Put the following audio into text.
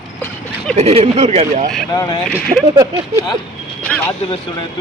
எந்த ஊருக்காரியா? பார்த்து பேசுனேன்.